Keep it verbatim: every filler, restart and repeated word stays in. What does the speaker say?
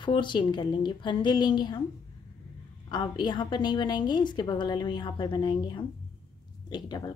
Four chain कर लेंगे, फंदे लेंगे हम। अब यहाँ पर नहीं बनाएंगे, इसके बगल वाले में यहाँ पर बनाएंगे हम एक डबल।